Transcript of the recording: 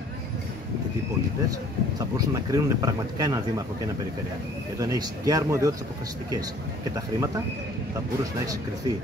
Γιατί οι πολίτες θα μπορούσαν να κρίνουν πραγματικά έναν δήμαρχο και ένα περιφερειάρχη. Γιατί όταν έχεις και αρμοδιότητες αποφασιστικές και τα χρήματα, θα μπορούσε να έχεις κριθεί.